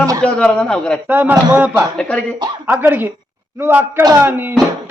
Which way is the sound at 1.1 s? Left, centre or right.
Right.